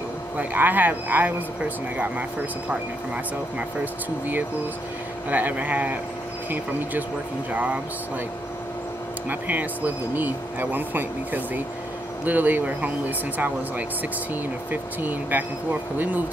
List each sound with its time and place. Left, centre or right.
0.4 s speech: right
3.5 s speech: right
9.3 s speech: right